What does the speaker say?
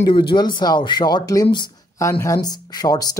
Individuals have short limbs and hence short stature.